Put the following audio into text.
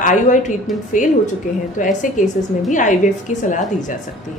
IUI treatment fail हो चुके हैं तो ऐसे केसेस में भी IVF की सलाह दी जा सकती है।